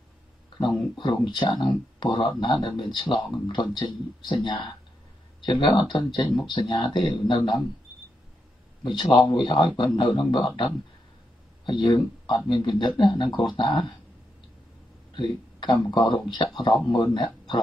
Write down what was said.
ក្នុងរោងចក្រហ្នឹងពលរដ្ឋណាដែលមានឆ្លងមិនទាន់ចេញសញ្ញា ចឹងវាអត់ទាន់ចេញមុខសញ្ញាទេ នៅហ្នឹងមិនឆ្លងរួចហើយ បើនៅហ្នឹងបើអត់ដឹង ហើយយើងអត់មានពិនិត្យហ្នឹងគ្រោះថ្នាក់ ឬកម្មកររោងចក្ររាប់ម៉ឺននាក់។